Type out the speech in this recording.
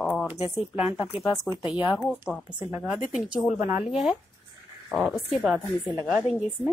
और जैसे ही प्लांट आपके पास कोई तैयार हो तो आप उसे लगा देते। नीचे होल बना लिया है और उसके बाद हम इसे लगा देंगे इसमें।